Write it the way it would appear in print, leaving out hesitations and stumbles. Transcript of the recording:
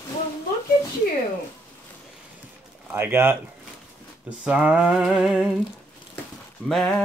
Well, look at you. I got the signed